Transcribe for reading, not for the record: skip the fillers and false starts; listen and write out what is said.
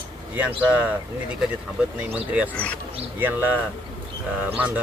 यांचा निधी कधी थांबत नाही. मंत्री असून यांना मानधन.